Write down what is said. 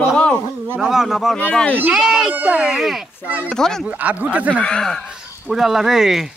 নামাও নামাও নামাও। ধরেন। হাত ঘুরতেছে না। ওরে আল্লাহ রে।